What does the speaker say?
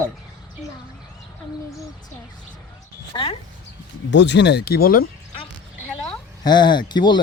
না, আমি নিজে ইচ্ছে আসছি। হ্যাঁ। বুঝি নাই, কি বলেন? হ্যালো। হ্যাঁ, কি বলেন?